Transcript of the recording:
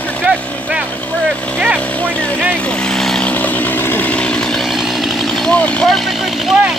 Your Dutchman's out. It's where there's a gap between the angle. You want it perfectly flat.